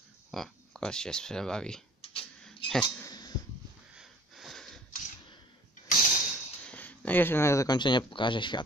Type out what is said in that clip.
O, kot się przebawi. No i jeszcze na zakończenie pokażę świat.